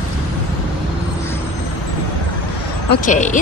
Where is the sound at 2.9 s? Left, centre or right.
Centre.